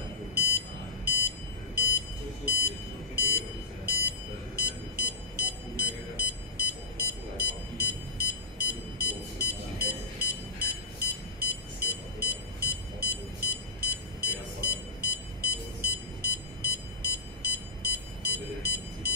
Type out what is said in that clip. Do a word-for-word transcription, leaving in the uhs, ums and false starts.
啊，做数学做这个月就是呃，就是有时候我不那个我出来放屁，做事情，比较少。我觉得。